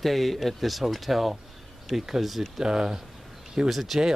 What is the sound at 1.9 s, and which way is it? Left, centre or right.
Speech, centre.